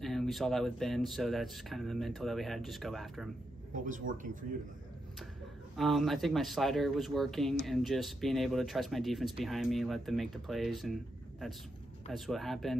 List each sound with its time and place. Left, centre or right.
0.0 s speech: centre
3.7 s a man's voice: right
5.8 s speech: centre